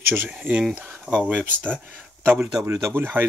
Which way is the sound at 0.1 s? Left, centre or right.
Right.